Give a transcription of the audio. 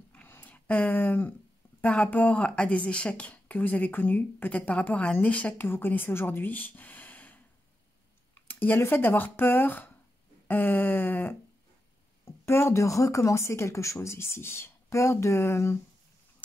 Par rapport à des échecs que vous avez connus, peut-être par rapport à un échec que vous connaissez aujourd'hui. Il y a le fait d'avoir peur, peur de recommencer quelque chose ici. Peur de...